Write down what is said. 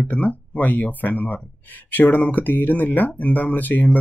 കിട്ടുന്ന Y of N എന്ന് പറയുന്നത്. പക്ഷെ ഇവിടെ നമുക്ക് തീരുന്നില്ല. എന്താ നമ്മൾ ചെയ്യേണ്ടത്?